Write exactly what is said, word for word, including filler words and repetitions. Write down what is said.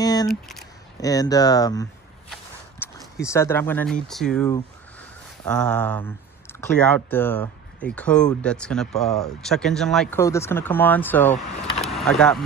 In, and um, he said that I'm gonna need to um, clear out the a code that's gonna uh, check engine light code that's gonna come on. So I got